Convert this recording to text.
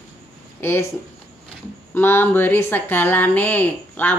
Is memberi segalane.